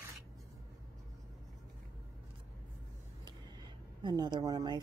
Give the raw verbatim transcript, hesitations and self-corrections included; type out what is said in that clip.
Another one of my